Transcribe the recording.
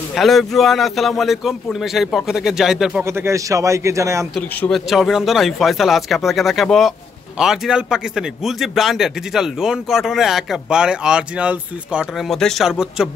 Hello everyone, আসসালামু আলাইকুম। পূর্ণিমা শাড়ির পক্ষ থেকে, জাহিদের পক্ষ থেকে সবাইকে জানাই আন্তরিক শুভেচ্ছা অভিনন্দন। আমি ফয়সাল, আজকে আপনাদেরকে দেখাবো অরিজিনাল পাকিস্তানি গুলজি ব্র্যান্ডের ডিজিটাল লোন কটনের একেবারে অরিজিনাল সুইস কটনের মধ্যে সর্বোচ্চ।